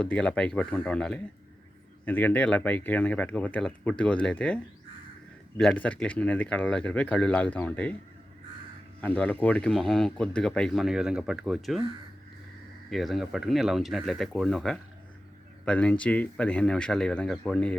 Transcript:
కొద్దిగా ఇలా పైకి పట్టుకుంటూ ఉండాలి. ఎందుకంటే ఇలా పైకి కనుక పెట్టకపోతే ఇలా పూర్తిగా వదిలైతే బ్లడ్ సర్క్యులేషన్ అనేది కళ్ళలోకి వెళ్ళిపోయి కళ్ళు లాగుతూ ఉంటాయి. అందువల్ల కోడికి మొహం కొద్దిగా పైకి మనం ఈ విధంగా పట్టుకోవచ్చు. ఈ విధంగా పట్టుకుని ఇలా ఉంచినట్లయితే కోడిని ఒక 10 నుంచి 15 నిమిషాలు ఈ విధంగా కోడిని.